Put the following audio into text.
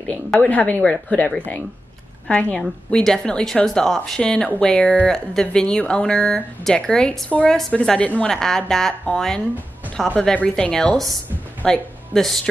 I wouldn't have anywhere to put everything. Hi, Ham. We definitely chose the option where the venue owner decorates for us because I didn't want to add that on top of everything else, like the